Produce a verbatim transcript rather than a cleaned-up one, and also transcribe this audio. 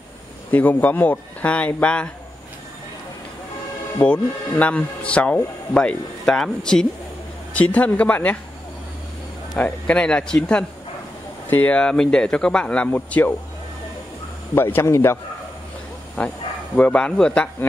Thì gồm có một, hai, ba, bốn, năm, sáu, bảy, tám, chín. chín thân các bạn nhé. Đấy, cái này là chín thân. Thì mình để cho các bạn là một triệu bảy trăm nghìn đồng. Đấy, vừa bán vừa tặng.